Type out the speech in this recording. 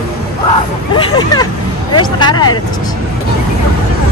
Ээж нь гараа хариуцчих.